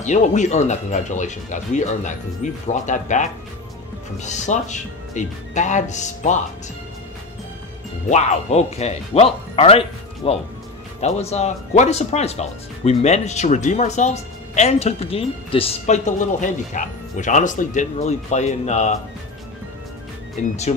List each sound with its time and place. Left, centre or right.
0.0 s speech: left
8.1 s speech: left
20.3 s speech: left